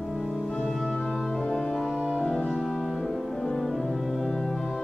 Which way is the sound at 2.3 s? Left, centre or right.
Centre.